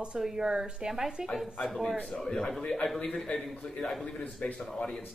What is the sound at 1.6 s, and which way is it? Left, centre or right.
A man's voice, centre.